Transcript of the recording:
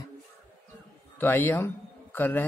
तो आइए हम कर रहे हैं।